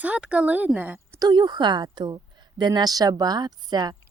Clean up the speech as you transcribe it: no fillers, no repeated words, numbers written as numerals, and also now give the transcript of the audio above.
Хатка лине в тую хату, де наша бабця.